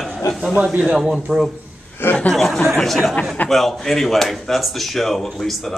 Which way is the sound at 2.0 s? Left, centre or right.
Left.